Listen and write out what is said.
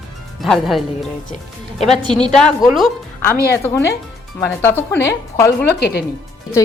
ধারে ধারে লেগে রয়েছে। এবার চিনিটা গলুক, আমি এতক্ষণে মানে ততক্ষণে ফলগুলো কেটে নিই। তো।